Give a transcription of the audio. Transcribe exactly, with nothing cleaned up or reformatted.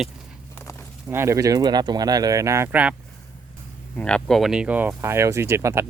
นะเดี๋ยวก็เจอเพื่อนๆรับชมกันได้เลยนะครับ ครับก็วันนี้ก็พา แอล ซี เจ็ด มาตัด